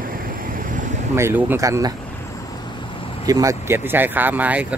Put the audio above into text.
ไม่รู้เหมือนกันนะ พิมพ์มาเกียรติชัยค้าไม้ก็